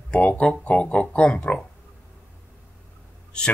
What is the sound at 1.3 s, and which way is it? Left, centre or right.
Speech, centre.